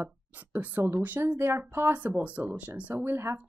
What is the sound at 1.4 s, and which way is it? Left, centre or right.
Speech, right.